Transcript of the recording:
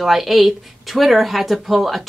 July 8th, Twitter had to pull a